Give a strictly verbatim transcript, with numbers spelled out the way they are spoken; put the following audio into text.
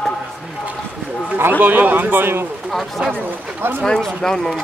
À ń gbọ́ yín o, à ń gbọ́ yín o. I've said it times without number.